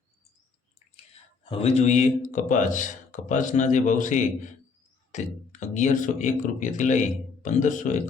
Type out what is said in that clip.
હવે જોઈએ કપાસ. કપાસના જે ભાવ છે તે 1101 રૂપિયાથી લઈ 1501.